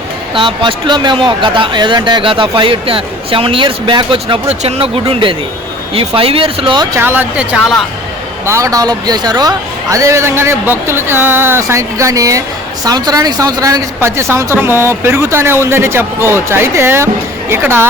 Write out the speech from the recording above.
ఫస్ట్లో మేము గత 5-7 ఇయర్స్ బ్యాక్ వచ్చినప్పుడు చిన్న గుడి ఉండేది. ఈ 5 ఇయర్స్లో చాలా అంటే చాలా బాగా డెవలప్ చేశారు. అదేవిధంగానే భక్తుల సంఖ్య కానీ సంవత్సరానికి సంవత్సరానికి ప్రతి సంవత్సరము పెరుగుతూనే ఉందని చెప్పుకోవచ్చు. అయితే ఇక్కడ.